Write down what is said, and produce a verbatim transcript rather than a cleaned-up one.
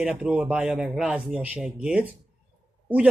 próbálja meg rázni a seggét.